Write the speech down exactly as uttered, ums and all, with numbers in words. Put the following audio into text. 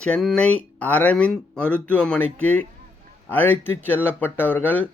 சென்னை அரவிந்த் மருத்துவமனைக்கு அழைத்துச் செல்லப்பட்டவர்கள்.